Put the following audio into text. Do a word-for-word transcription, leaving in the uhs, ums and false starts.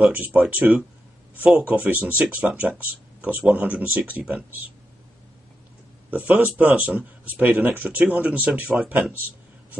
Purchased by two, four coffees and six flapjacks cost one hundred and sixty pence. The first person has paid an extra two hundred and seventy-five pence.